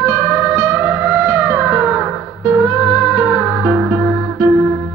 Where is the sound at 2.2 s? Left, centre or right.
Left.